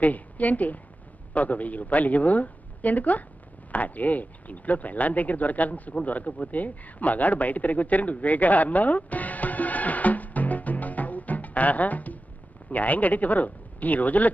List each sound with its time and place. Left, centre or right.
0.0 s a woman's voice: left